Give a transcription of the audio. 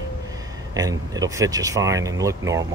and it'll fit just fine and look normal.